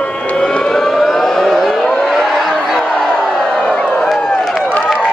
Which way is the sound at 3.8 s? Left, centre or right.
Centre.